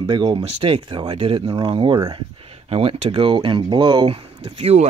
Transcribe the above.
Big old mistake though, I did it in the wrong order. I went to go and blow the fuel